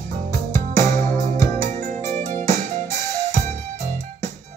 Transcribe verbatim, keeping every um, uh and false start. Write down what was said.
(no speech)